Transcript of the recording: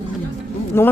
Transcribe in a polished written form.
너무.